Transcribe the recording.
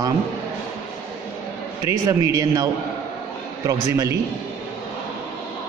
Arm. Trace the median nerve proximally.